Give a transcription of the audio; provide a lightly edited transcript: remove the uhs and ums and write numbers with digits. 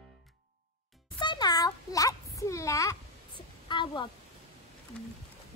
So now let's let our